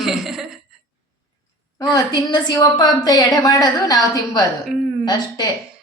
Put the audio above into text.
ತಿನ್ನು ಶಿವಪ್ಪ ಅಂತ ಎಡೆ ಮಾಡೋದು, ನಾವು ತಿಂಬೋದು ಅಷ್ಟೇ.